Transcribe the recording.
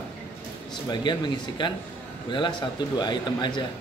Sebagian mengisikan, udahlah 1-2 item aja.